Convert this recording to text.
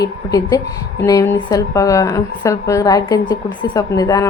ಇಟ್ಬಿಟ್ಟಿದ್ದೆ. ಇನ್ನು ಇವ್ನಿಗೆ ಸ್ವಲ್ಪ ಸ್ವಲ್ಪ ರಾಗಿ ಗಂಜಿ ಕುಡಿಸಿ ಸ್ವಲ್ಪ ನಿಧಾನ.